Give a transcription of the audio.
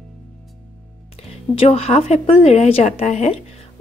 जो half Apple रह जाता है।